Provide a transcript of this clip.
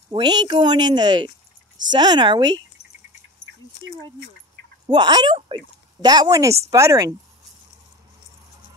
We ain't going in the sun, are we? You see right here. Well, I don't... That one is sputtering.